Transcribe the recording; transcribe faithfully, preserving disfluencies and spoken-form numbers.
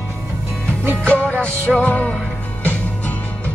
Mi corazón.